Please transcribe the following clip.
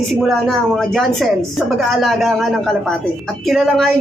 Simula na ang mga Jansens sa pag-aalaga nga ng kalapate. At kilala nga yung